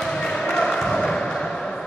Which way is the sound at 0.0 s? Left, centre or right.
Centre.